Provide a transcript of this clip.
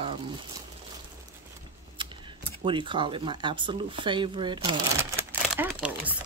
what do you call it? My absolute favorite apples.